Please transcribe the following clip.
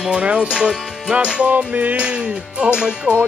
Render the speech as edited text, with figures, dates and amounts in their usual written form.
Else, but not for me. Oh my God.